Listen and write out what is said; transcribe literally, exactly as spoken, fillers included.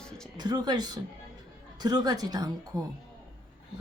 들어갈 수 들어가지도 않고.